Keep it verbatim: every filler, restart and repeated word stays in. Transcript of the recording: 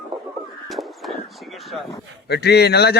வெற்றி நல்லா.